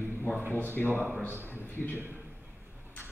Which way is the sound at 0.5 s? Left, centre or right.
Left.